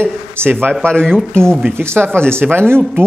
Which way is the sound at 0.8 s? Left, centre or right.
Centre.